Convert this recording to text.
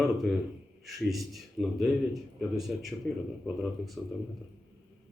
6 на 9, 54, да, квадратних сантиметрів.